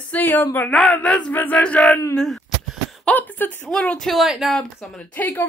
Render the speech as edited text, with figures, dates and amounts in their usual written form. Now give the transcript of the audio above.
See him, but not in this position. Oh, it's a little too late now because I'm gonna take over.